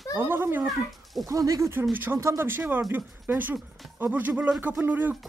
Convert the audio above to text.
Allah'ım yarabbim, okula ne götürmüş? Çantamda bir şey var diyor. Ben şu abur cuburları kapının oraya